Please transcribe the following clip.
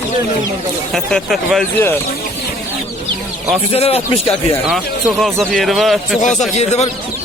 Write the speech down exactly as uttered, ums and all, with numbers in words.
Vəziyyət. Cücələr altmış qəpiyə. Ha, çox alsaq yeri var. Çox alsaq yerdə var.